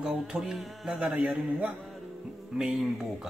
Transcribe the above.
画を撮りながらやるのはメインボーカ。